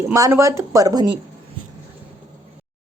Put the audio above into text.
Manwat, Parbhani.